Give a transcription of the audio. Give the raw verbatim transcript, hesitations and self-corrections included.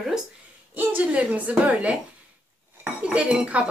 İncirlerimizi böyle bir derin kaba.